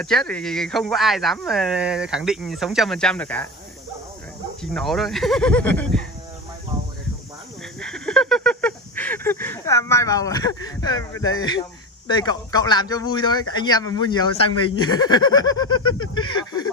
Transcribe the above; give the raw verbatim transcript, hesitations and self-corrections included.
Chết thì không có ai dám khẳng định sống trăm phần trăm được cả. Chỉ nổ thôi. À, mai bầu đây đây cậu cậu làm cho vui thôi, anh em mà mua nhiều sang mình.